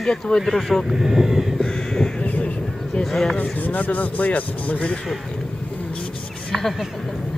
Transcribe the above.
Где твой дружок? Не надо нас бояться, мы за решеткой.